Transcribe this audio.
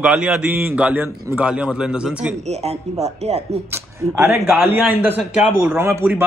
गालियां दी, गालियां गालियां मतलब in the sense कि, अरे गालियां in the sense क्या बोल रहा हूं मैं, पूरी बात।